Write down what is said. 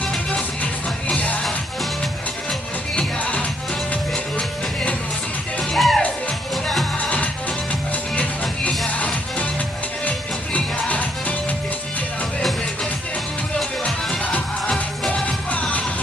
Así es María, blanca como el día, pero es veneno si te quieres enamorar. Así es María, tan caliente y fría, que si te la bebes de seguro te va a matar.